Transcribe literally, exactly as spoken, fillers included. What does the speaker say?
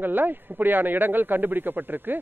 இப்படியான இடங்கள் கண்டுபிடிக்கப்பட்டிருக்கு.